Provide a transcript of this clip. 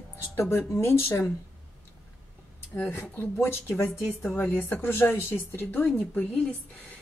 Чтобы меньше клубочки воздействовали с окружающей средой, не пылились.